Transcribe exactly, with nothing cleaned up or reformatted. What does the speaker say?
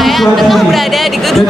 Saya tengah berada di gedung.